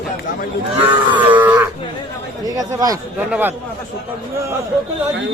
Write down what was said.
ঠিক আছে ভাই, ধন্যবাদ।